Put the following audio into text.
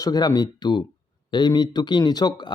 ঘেরা মৃত্যু। এই মৃত্যু কি নিছক?